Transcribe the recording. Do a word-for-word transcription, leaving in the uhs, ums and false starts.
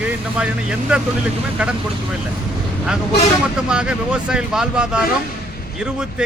இந்த மாதிரியான எந்த தொழிலுக்குமே கடன் கொடுக்கவே இல்லை. நாங்கள் ஒட்டுமொத்தமாக விவசாயிகள் வாழ்வாதாரம் இருபத்தி.